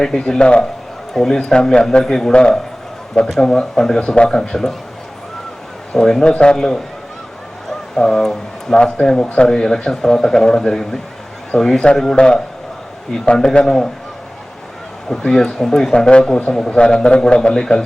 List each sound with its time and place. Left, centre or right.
0.0 s speech: centre
1.1 s a man's voice: centre
3.2 s speech: centre
4.0 s a man's voice: left
4.3 s speech: centre
5.9 s speech: centre
6.2 s a man's voice: left
7.7 s a sound: centre
8.8 s a man's voice: centre
13.7 s speech: centre
15.1 s a man's voice: centre
17.5 s speech: centre